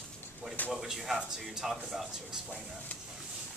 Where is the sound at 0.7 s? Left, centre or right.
Centre.